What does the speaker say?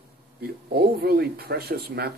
The overly precious map.